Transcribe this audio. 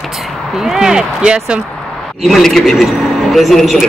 Yeah, some. Email लिख के भेज दीजिए, प्रेसिडेंशियल।